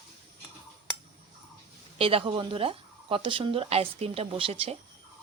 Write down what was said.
এই দেখো বন্ধুরা, কত সুন্দর আইসক্রিমটা বসেছে।